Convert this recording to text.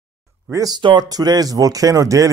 We start today's Volcano Daily.